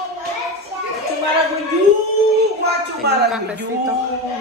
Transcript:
What's the matter with you? What's the matter with you?